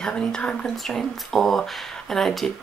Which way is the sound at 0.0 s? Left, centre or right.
Centre.